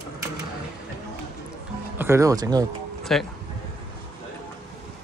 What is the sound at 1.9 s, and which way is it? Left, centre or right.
Speech, centre.